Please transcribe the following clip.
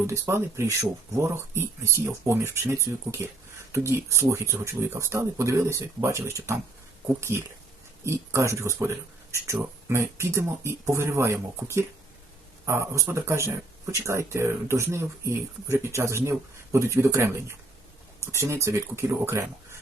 Люди спали, прийшов ворог і насіяв поміж пшеницею кукіль. Тоді слуги цього чоловіка встали, подивилися і побачили, що там кукіль. І кажуть господарю, що ми підемо і повириваємо кукіль. А господар каже: почекайте до жнив, і вже під час жнив будуть відокремлені. Пшениця від кукілю окремо.